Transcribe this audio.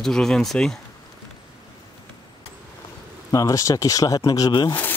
Dużo więcej. Mam wreszcie jakieś szlachetne grzyby.